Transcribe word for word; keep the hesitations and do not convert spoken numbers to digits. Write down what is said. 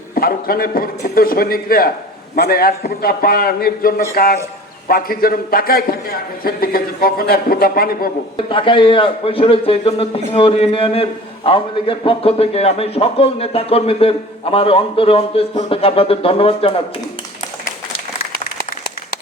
ফারুক খানের পরিচিত সৈনিকরা মানে এক ফোঁটা পানির জন্য কাক পাখি যেরকম তাকায় থাকে আকাশের দিকে যে কখন এক ফোঁটা পানি পাবো, তাকাই বসে রয়েছে। এই জন্য দিগনগর ইউনিয়নের আওয়ামী লীগের পক্ষ থেকে আমি সকল নেতাকর্মীদের আমার অন্তরে অন্তঃস্থল থেকে আপনাদের ধন্যবাদ জানাচ্ছি।